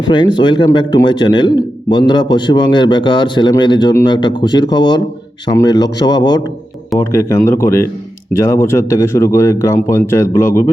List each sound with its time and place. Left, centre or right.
0.0 s a man's voice: centre